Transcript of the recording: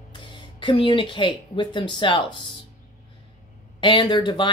Communicate with themselves and their divine.